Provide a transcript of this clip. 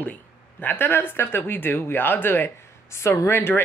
Not that other stuff that we do. We all do it. Surrender.